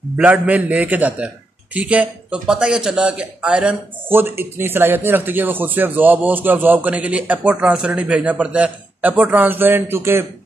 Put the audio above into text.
Blood में लेके जाता है। ठीक है, तो पता यह चला कि आयरन खुद इतनी सलाहियत नहीं रखती कि वो खुद से अब्जॉर्ब हो, उसको अब्जॉर्ब करने के लिए एपोट्रांसफेरिन ही भेजना पड़ता है। एपोट्रांसफेरिन चूँकि